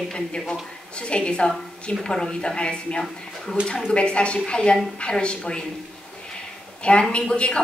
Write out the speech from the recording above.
개편되고 수색에서 김포로 이동하였으며 그 후 1948년 8월 15일 대한민국이.